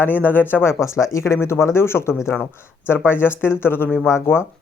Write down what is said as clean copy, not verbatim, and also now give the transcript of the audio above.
आणि नगरच्या बायपासला इकडे मी तुम्हाला देऊ शकतो मित्रांनो. जर पाहिजे असतील तर तुम्ही मागवा.